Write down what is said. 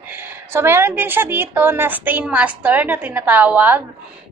So, meron din siya dito na Stain Master na tinatawag.